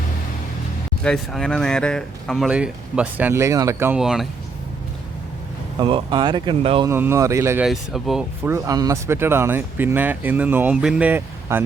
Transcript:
Guys, അങ്ങനെ നേരെ നമ്മൾ ബസ് സ്റ്റാൻഡിലേക്ക് നടക്കാൻ പോവാണ്. അപ്പോൾ ആരൊക്കെ ഉണ്ടാവുമെന്നൊന്നും അറിയില്ല ഗൈസ്. അപ്പോൾ ഫുൾ അൺഎക്സ്പെക്റ്റഡ് ആണ്. പിന്നെ ഇന്ന് നോമ്പിന്റെ